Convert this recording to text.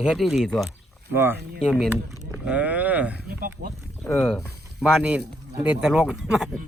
เฮ็ดดีๆ ตัว บ่ เฮียเหม็น เออ เออ บ้านนี้เล่นตลก